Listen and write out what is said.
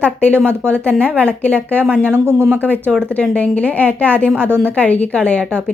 തട്ടിലും അതുപോലെ തന്നെ വിളക്കിലൊക്കെ മഞ്ഞളും കുങ്കുമൊക്കെ വെച്ച് കൊടുത്തിട്ടുണ്ടെങ്കിൽ ഏറ്റവും ആദ്യം അതൊന്ന് കഴുകി കളയാം കേട്ടോ.